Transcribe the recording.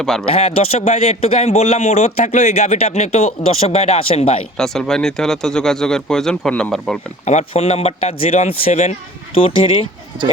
পারবে। হ্যাঁ দর্শক ভাই, একটুকু আমি বললাম অনুরোধ থাকলো এই গাভিটা আপনি একটু দর্শক ভাইরা আসেন ভাই। রাসেল ভাই, নিতে হলে তো যোগাযোগের প্রয়োজন, ফোন নাম্বার বলবেন। আমার ফোন নাম্বারটা 01723।